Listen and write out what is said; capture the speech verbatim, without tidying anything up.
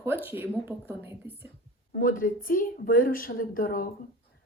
Хоче йому поклонитися. Мудреці вирушили в дорогу.